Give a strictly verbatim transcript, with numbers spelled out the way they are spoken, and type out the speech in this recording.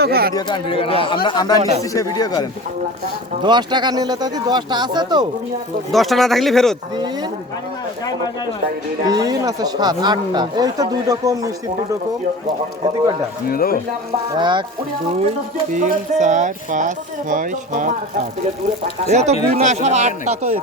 Video করেন, video করেন। আমরা আমরা নিচ্ছি, সে ভিডিও করেন। দশ টাকা নিলে তো দশটা আছে তো। দশটা না থাকলে ফেরত। তিন তিন আছে সাত আটটা, এই তো দুই রকম নিশ্চিত, দুই রকম। এতে কয়টা? নিয়ে দেবো। এক দুই তিন চার পাঁচ ছয় সাত আট, এ তো গুণা সব আটটা তো।